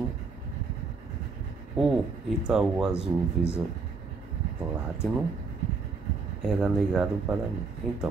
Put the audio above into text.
O Itaú Azul Visa Platinum era negado para mim. Então,